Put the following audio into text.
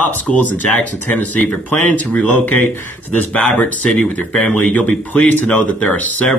Top schools in Jackson, Tennessee. If you're planning to relocate to this vibrant city with your family, you'll be pleased to know that there are several.